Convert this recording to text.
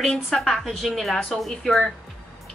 Print sa packaging nila. So, if you're